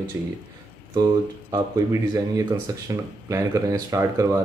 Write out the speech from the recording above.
चाहिए। तो आप कोई भी डिज़ाइनिंग या कंस्ट्रक्शन प्लान कर रहे हैं, स्टार्ट करवा।